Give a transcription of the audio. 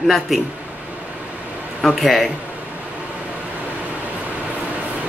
Nothing. Okay.